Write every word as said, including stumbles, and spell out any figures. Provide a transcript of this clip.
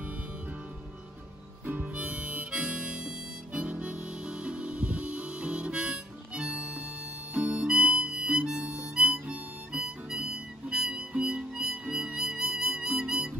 (no speech)